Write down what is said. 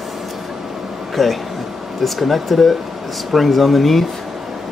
Okay, I disconnected it. The spring's underneath.